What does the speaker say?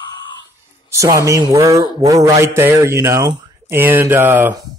So, I mean, we're right there, you know, and